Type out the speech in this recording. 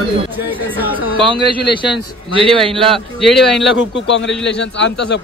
Congratulation JD वाईनला, JD वाईनला खूप खूप congratulation. आमचा.